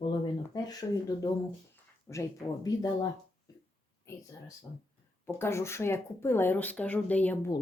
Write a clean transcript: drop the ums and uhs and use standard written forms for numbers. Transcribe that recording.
12:30 додому, вже й пообідала. І зараз вам покажу, що я купила, і розкажу, де я була.